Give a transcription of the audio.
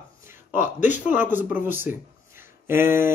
Ó, deixa eu falar uma coisa pra você.